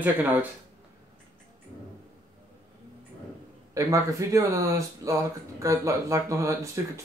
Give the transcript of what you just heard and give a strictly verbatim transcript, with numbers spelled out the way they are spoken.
Checken uit. Ik maak een video en dan laat ik, het, laat, laat ik nog een stuk het.